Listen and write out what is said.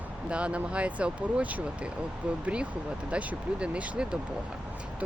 Да, намагається опорочувати, оббріхувати, да, щоб люди не йшли до Бога.